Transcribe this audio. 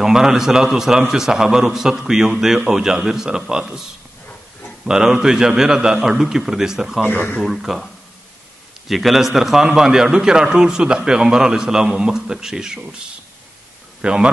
پیغمبر علیه الصلاة والسلام چې صحابه رخصت کو، یو دی او جابر سره پاته سو. باره ورته جابره، دا اډوکي پر دسترخوان راټول کا. چې کله دسترخوان باندې اډوکي راټول سو، د پیغمبر علیه السلام مخ ته کښېښول سو. پیغمبر.